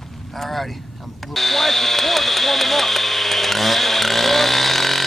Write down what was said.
Alrighty. Why it's important to warm them up.